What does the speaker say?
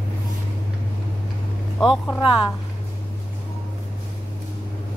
Okra.